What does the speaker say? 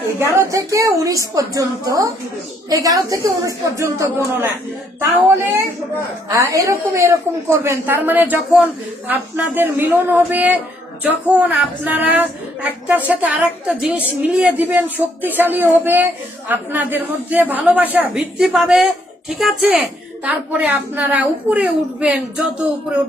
11 থেকে 19 পর্যন্ত, 11 থেকে 19 পর্যন্ত গণনা। তাহলে এরকম এরকম করবেন। তার মানে যখন আপনাদের মিলন হবে, যখন আপনারা একটার সাথে আর একটা জিনিস মিলিয়ে দিবেন, শক্তিশালী হবে, আপনাদের মধ্যে ভালোবাসা বৃদ্ধি পাবে, ঠিক আছে? তারপরে আপনারা উপরে উঠবেন, যত উপরে।